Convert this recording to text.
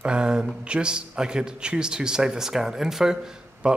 And just, I could choose to save the scan info, but